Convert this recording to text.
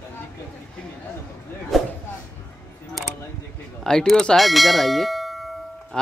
ITO साहब इधर आइए।